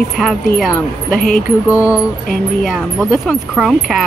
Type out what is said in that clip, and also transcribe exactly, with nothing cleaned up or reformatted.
These have the, um, the Hey Google and the, um, well, this one's Chromecast.